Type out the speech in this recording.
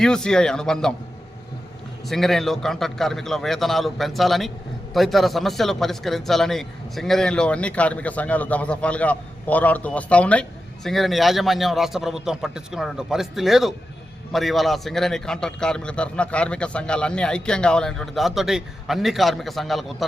UCI అనుబంధం. సింగరేణిలో contract కార్మికుల వేతనాలు పెంచాలని, తదితర సమస్యలు పరిష్కరించాలని సింగరేణిలో అన్ని కార్మిక సంఘాలు దఫదఫాలుగా పోరాడుతూ వస్తూ ఉన్నాయి. సింగరేణి యాజమాన్యం, రాష్ట్ర ప్రభుత్వం పట్టించుకున్నటువంటి పరిస్థితి లేదు. మరి ఇవాళ సింగరేణి కాంట్రాక్ట్ కార్మికుల తరఫున కార్మిక సంఘాలు అన్నీ ఐక్యం కావాలనేటువంటి దాంతో అన్ని కార్మిక సంఘాలకు ఉత్తర.